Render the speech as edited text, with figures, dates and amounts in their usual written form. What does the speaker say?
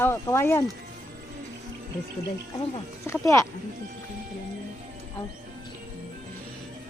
Kawayan. Presko day. Ano ba? Sa katiya.